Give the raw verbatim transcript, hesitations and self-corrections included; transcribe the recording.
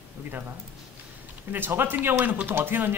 여기다가. 근데 저 같은 경우에는 보통 어떻게 넣냐?